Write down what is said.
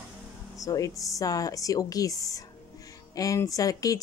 So it's si Ugis. And sa